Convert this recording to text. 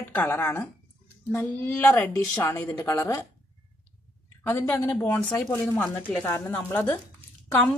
കളറാണ്, നല്ല റെഡിഷ് ആണ് ഇതിന്റെ കളറ്. അതിന്റെ അങ്ങനെ ബോൺസായി പോലെയൊന്നും വന്നിട്ടില്ല, കാരണം നമ്മളത് കമ്പ്.